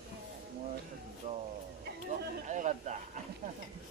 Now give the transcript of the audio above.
もう一つどうぞ。あ、よかった。